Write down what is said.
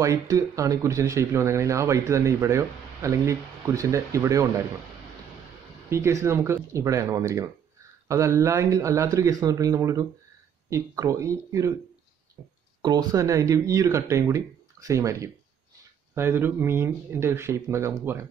White ആണ് ഈ കുരിശിന്റെ ഷേപ്പിൽ വന്നെങ്കിൽ ആ വൈറ്റ് തന്നെ ഇവിടെയോ അല്ലെങ്കിൽ ഈ കുരിശിന്റെ ഇവിടെയോ ഉണ്ടായിരിക്കണം. ഈ കേസിൽ നമുക്ക് ഇവിടെയാണ് വന്നിരിക്കുന്നത്. അതല്ലെങ്കിൽ അല്ലാത്തൊരു കേസ് എന്ന് പറഞ്ഞിട്ടുണ്ടെങ്കിൽ നമ്മളൊരു ഈ ഒരു ക്രോസ് തന്നെ അതിന്റെ ഈ ഒരു കട്ടയും കൂടി സെയിം ആയിരിക്കും. അതായത് ഒരു മീനിന്റെ ഷേപ്പ് എന്നൊക്കെ നമുക്ക് പറയാം.